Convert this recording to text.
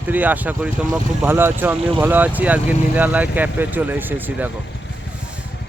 আশা করি তোমরা খুব ভালো আছো, আমিও ভালো আছি। আজকে নিরালায় ক্যাফে চলে এসেছি। দেখো।